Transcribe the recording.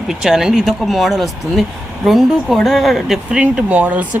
చూపించానండి. ఇదొక మోడల్ వస్తుంది. రెండు కూడా డిఫరెంట్ మోడల్స్.